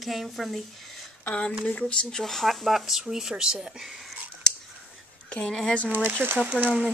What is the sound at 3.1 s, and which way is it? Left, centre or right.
Speech, centre.